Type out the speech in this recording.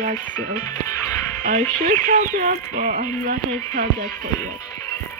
So I should count that, but I'm not gonna count that point yet.